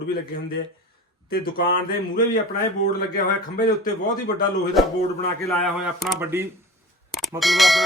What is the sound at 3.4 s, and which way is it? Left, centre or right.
Speech, centre.